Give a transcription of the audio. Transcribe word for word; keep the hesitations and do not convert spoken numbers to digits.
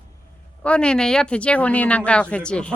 Onene yatacak, onunla kalkacak.